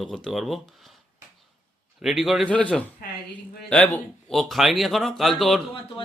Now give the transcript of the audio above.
করতে পারবো। রেডি করে ফেলেছো? হ্যাঁ, রেডি করে। হ্যাঁ, ও খায়নি এখনো, কাল তো ওর। তোমার।